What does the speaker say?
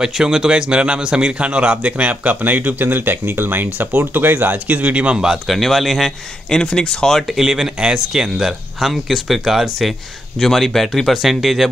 अच्छे होंगे। तो गाइस मेरा नाम है समीर खान और आप देख रहे हैं आपका अपना YouTube channel technical mind support. तो गाइस आज की इस वीडियो में हम बात करने वाले हैं Infinix Hot 11s के अंदर हम किस प्रकार से जो हमारी बैटरी परसेंटेज है।